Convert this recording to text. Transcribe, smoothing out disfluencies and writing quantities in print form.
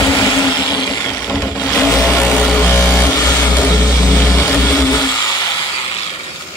(no speech)